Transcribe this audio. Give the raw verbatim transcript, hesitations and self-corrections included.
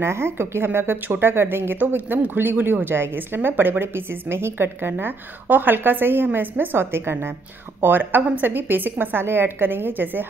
है, क्योंकि हमें अगर छोटा कर देंगे तो वो एकदम घुली घुली हो जाएगी, इसलिए हमें बड़े बड़े पीसेस में ही कट करना है और हल्का सा ही हमें इसमें सौते करना है। और अब हम सभी बेसिक मसाले ऐड करेंगे, जैसे।